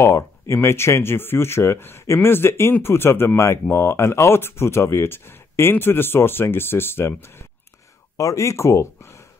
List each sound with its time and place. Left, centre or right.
0.0 s speech: left
8.2 s speech: left